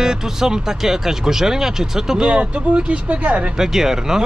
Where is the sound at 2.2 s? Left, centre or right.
Right.